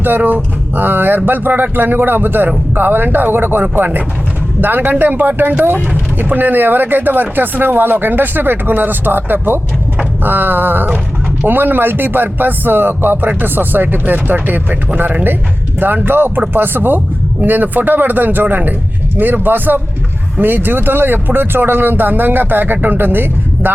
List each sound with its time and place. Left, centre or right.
0.0 s speech: right